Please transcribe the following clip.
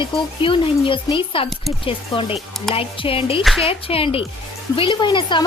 Q9 news ని subscribe చేసుకోండి, like చేయండి, షేర్ చేయండి. విలువైన.